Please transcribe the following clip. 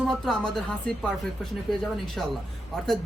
শুধুমাত্র আমাদের হাসিব পারফেক্ট ফ্যাশনে পেয়ে যাবেন ইনশাআল্লাহ। অর্থাৎ।